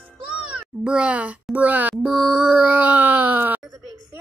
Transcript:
Bruh, bruh, bruh.